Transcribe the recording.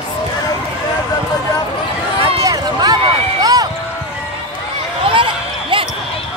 No pierdan, vamos, go. Yes.